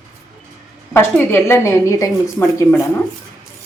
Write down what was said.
First ಇದೆಲ್ಲ ನೀಟಾಗಿ mix ಮಾಡ್ಕೊಂಬಿಡೋಣ.